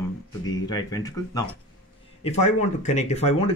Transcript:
To the right ventricle. Now, if I want to connect, if I want to